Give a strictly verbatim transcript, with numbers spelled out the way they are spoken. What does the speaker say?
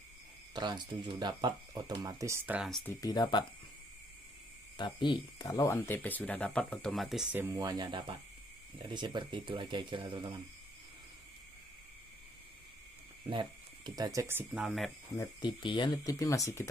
Trans tujuh dapat, otomatis Trans T V dapat. Tapi kalau Antv sudah dapat, otomatis semuanya dapat. Jadi seperti itulah kira-kira teman-teman. Net, kita cek signal net, net T V ya, net T V masih kita